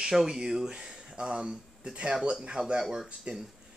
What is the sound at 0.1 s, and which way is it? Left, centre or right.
Speech, centre.